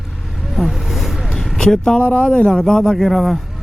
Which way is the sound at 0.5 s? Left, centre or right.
Centre.